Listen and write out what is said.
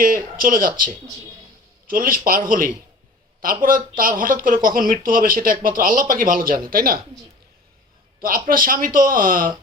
চলে যাচ্ছে। 40 পার হলেই তারপরে তার হঠাৎ করে কখন মৃত্যু হবে সেটা একমাত্র আল্লাহ পাকই ভালো জানে, তাই না? তো আপনার স্বামী তো